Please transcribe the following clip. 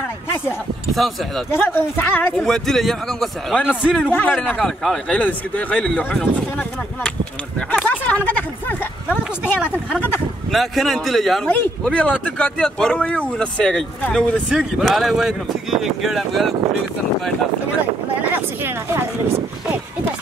Kaa seexo. Saan seexdaad. Saacadaha. Waa dilaya, maxaan uga seexdaa? Wayna siinaynu ku gaadhina. Kaalay, kaalay, qaylada iska day, qaylil waxbayna. Saas hanaga dakrin sanadka 2023 hanaga dakrin. Naa kanaan dilaya anigu. 22-ka haddii aad waxa weeye uu ina seegay, ina wada seegi. Kaalay, way tigii engeera magaalada ku wareega sanadka ay dhaaftay. Anaa ku seexinayna inaad dhegeyso. Intaas.